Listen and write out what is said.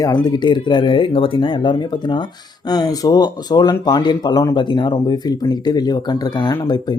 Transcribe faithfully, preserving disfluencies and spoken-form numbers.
அழுந்துக்கிட்டே இருக்கிறாரு. இங்கே பார்த்தீங்கன்னா எல்லாருமே பார்த்தீங்கன்னா சோ சோழன், பாண்டியன், பல்லவன் பார்த்தீங்கன்னா ரொம்பவே ஃபீல் பண்ணிக்கிட்டு வெளியே உட்காந்துருக்காங்க. நம்ம இப்போ.